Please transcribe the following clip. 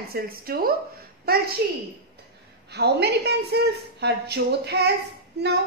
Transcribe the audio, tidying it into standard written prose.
Pencils to Baljeet. How many pencils Harjot has now?